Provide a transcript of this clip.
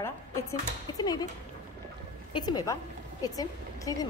Ecim, ecim Ebi. Ecim Eva, ecim, Kledi.